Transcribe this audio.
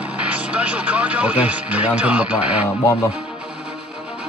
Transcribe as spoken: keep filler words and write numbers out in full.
Ok, mình ăn thêm một loại uh, bom rồi.